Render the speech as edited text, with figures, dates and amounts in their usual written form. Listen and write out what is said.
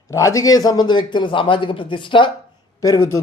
రాజకీయ సంబంధ వ్యక్తుల సామాజిక ప్రతిష్ట పెరుగుతుంది.